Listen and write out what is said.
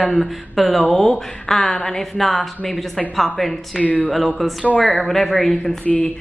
Them below, and if not, maybe just like pop into a local store or whatever, and you can see.